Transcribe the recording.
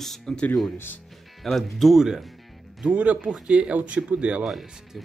Anteriores. Ela dura. Dura porque é o tipo dela. Olha, você tem o